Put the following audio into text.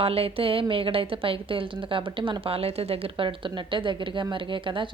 పాలైతే మేగడైతే పైకి తేలుతుంది కాబట్టి మన పాలైతే దగ్గర పడుతున్నట్టే, దగ్గరగా మరిగే కదా.